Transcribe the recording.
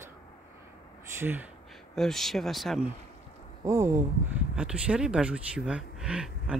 Się rozsiewa samo. O, a tu się ryba rzuciła.